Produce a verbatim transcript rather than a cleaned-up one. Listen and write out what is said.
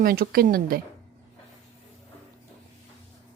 좋겠는데.